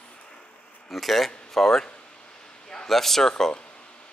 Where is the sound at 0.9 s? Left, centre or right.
Centre.